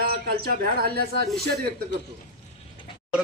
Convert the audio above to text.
कालच्या भ्याड हल्ल्याचा निषेध व्यक्त करतो.